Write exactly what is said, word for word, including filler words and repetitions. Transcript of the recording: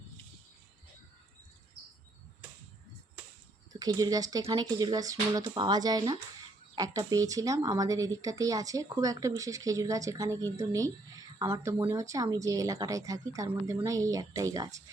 তো খেজুর গাছটা এখানে খেজুর গাছ মূলত পাওয়া যায় না, একটা পেয়েছিলাম, আমাদের এদিকটাতেই আছে। খুব একটা বিশেষ খেজুর গাছ এখানে কিন্তু নেই। আমার তো মনে হচ্ছে আমি যে এলাকাটায় থাকি তার মধ্যে মনে হয় এই একটাই গাছ।